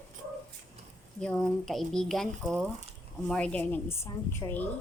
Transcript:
Yung kaibigan ko, umorder ng isang tray.